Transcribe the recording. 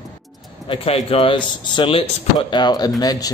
Okay guys, so let's put our